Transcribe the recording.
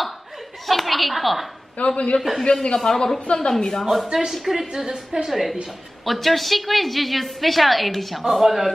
Simply K-pop. 여러분, 이렇게 비비 언니가 바로바로 흡수한답니다. 어쩔 시크릿 쥬쥬 special edition. 어쩔 시크릿 쥬쥬 special edition. 어, 맞아.